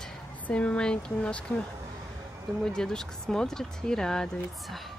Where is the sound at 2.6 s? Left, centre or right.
Centre.